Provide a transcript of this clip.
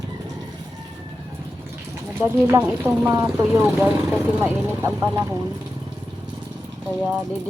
Madali lang itong matuyo, guys, kasi mainit ang panahon. Kaya.